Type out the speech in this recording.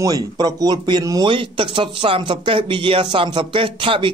1 ប្រគល់ពាន1 ទឹកសុទ្ធ30កេស ប៊ីយ៉ា30កេស ថវិ